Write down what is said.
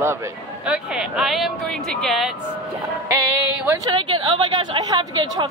Love it. Okay, I am going to get a, what should I get? Oh my gosh, I have to get a chocolate.